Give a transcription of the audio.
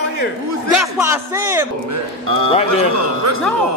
Here. That's what I said. Right there. No.